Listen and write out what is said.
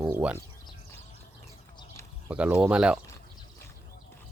อ้วน บักกะโลมาแล้ว